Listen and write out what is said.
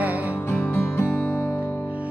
(no speech)